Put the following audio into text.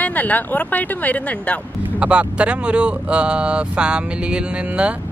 എന്നല്ല, ഉറപ്പായിട്ടും വരുന്നുണ്ടാവും. അപ്പൊ അത്തരം ഒരു ഫാമിലിയിൽ നിന്ന്.